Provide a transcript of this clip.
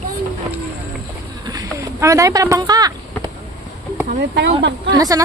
Ah, madami palang bangka. Kami palang bangka. Nasaan?